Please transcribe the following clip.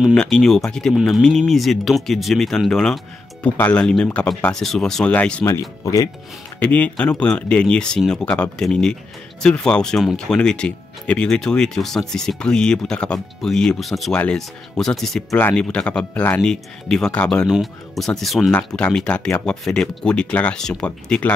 Moun nan inyore w, pa kite moun nan minimize don ke Dye mete anndan w lan pou pa l lan li menm kapab pase, souvan se yon rayisman li ye, ok. Ebyen, an nou pran dènye siy nan pou kapab tèmine. Si toutfwa ou se yon moun ki konn rete, epi rete ou rete ou santi se priye pou ta kapab priye pou santi w alèz, ou santi se plane pou ta kapab plane devan kabann ou, ou santi se yon nat pou ta mete atè a pou ap fè de gwo deklarasyon, pou ap deklare.